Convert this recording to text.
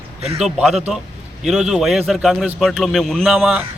ఎంతో బాధతో ఈరోజు వైఎస్ఆర్ కాంగ్రెస్ పార్టీలో మేము ఉన్నామా?